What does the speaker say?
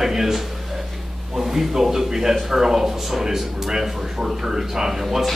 Thing is, when we built it, we had parallel facilities that we ran for a short period of time. And once